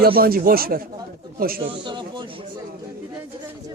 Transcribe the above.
Yabancı boş ver. Boş ver.